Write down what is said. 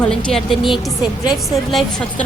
ভলেন্টিয়ারদের নিয়ে একটি safe drive save life সচেতন।